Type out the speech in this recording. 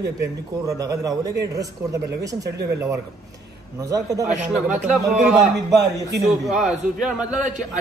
Family کور را دغه راولېږي، ډرس کور ته به لوي سم سړی له ورکم. نو ځکه دا مطلب ملګری باندې اعتبار یقینا دی. صوفیان مطلب چې.